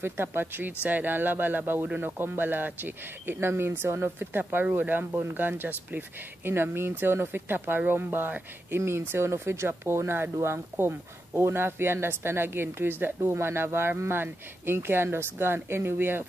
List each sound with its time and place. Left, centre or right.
0.0 s speech: right